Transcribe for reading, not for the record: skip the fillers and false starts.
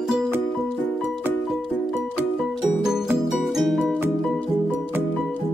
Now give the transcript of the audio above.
(no speech)